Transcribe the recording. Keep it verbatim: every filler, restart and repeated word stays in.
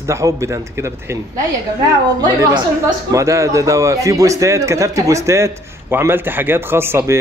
ده حب، ده انت كده بتحني. لا يا جماعة والله، أمال إيه بقى؟ وعشان بشكر ما ده ده ده في يعني لازم نقول بوستات، كتبت كلام. بوستات وعملت حاجات خاصة.